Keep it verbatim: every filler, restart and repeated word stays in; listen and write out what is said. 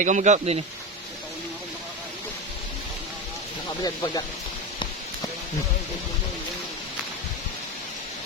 Ikaw mag din eh. Nakabilad baga.